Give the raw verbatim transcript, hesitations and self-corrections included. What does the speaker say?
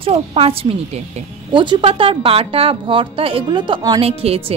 পাঁচ মিনিটে। কচু পাতার বাটা, ভর্তা এগুলো তো অনেক খেয়েছে।